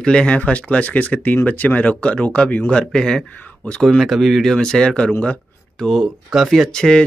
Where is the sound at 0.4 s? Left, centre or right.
Left.